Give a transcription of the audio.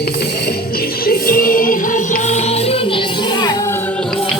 जिसकी।